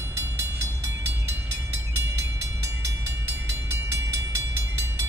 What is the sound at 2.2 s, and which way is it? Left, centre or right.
Train, right.